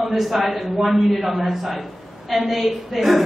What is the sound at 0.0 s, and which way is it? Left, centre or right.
A man's voice, centre.